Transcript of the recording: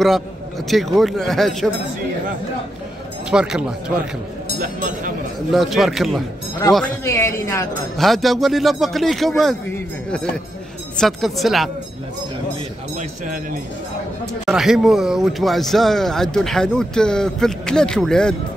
تيقول هاشم تبارك الله تبارك الله. اللحمة الحمراء. لا تبارك الله. واخا هذا هو اللي لبق ليكم هذا. صدقة السلعة. الله يسهل عليك. رحيم ولد بوعزة عنده الحانوت في الثلاث الولاد.